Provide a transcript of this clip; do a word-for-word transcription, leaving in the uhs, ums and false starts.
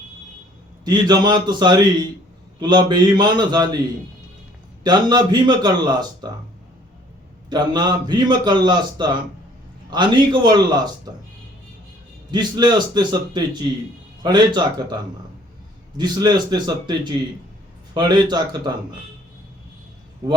ती जमात सारी तुला बेईमान झाली, त्यांना भीम कळला असता, त्यांना भीम कळला असता, अनेक वळला असता. दिसले असते सत्तेची फळे चाखताना, दिसले असते सत्तेची फळे चाखताना.